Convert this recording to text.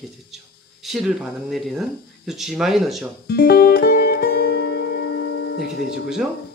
이렇게 됐죠. C를 반음 내리는, 그래서 G 마이너죠. 이렇게 되죠. 그죠?